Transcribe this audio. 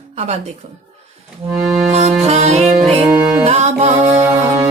আবার দেখুন, কোথায় বৃন্দাবন।